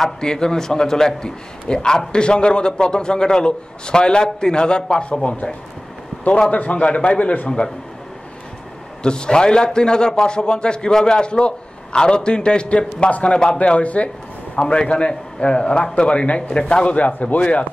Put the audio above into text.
8টি, এখানে সংখ্যা চলে একটি। এই 8টি সংখ্যার মধ্যে প্রথম সংখ্যাটা হলো 6,03,550। তোরাতের সংখ্যা, এটা বাইবেলের সংখ্যা। তো 6,03,550 কিভাবে আসলো? আরও 3টা স্টেপ মাঝখানে বাদ দেওয়া হয়েছে, আমরা এখানে রাখতে পারি নাই, এটা কাগজে আছে, বইয়ে আছে।